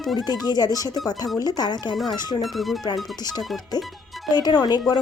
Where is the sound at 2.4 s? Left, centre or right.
Centre.